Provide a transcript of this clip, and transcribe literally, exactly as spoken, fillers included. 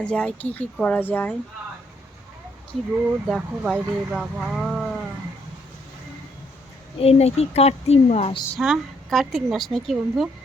যায়, কি কি করা যায়। কি রোদ দেখো বাইরে, বাবা। এই নাকি কার্তিক মাস, হ্যাঁ কার্তিক মাস নাকি বন্ধু?